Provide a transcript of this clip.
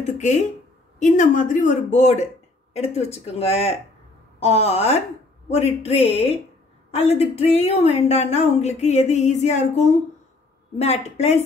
இதுக்கு இந்த மாதிரி ஒரு போர்டு எடுத்து வச்சுக்கோங்க. ஆர் ஒரு ட்ரே, அல்லது ட்ரேயும் வேண்டான்னா உங்களுக்கு எது ஈஸியாக இருக்கும், மேட்.